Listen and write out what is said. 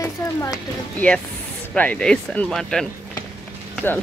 Yes, fried rice and mutton. চল।